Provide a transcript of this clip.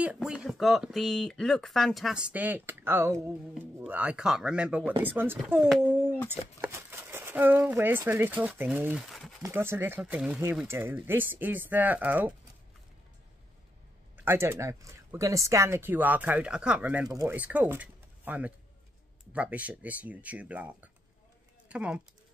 We have got the Lookfantastic. Oh, I can't remember what this one's called. Oh, where's the little thingy? We've got a little thingy. Here we do. This is the, oh, I don't know. We're going to scan the QR code. I can't remember what it's called. I'm a rubbish at this YouTube lark. Come on.